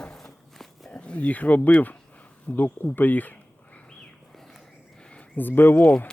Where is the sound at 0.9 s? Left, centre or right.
Left.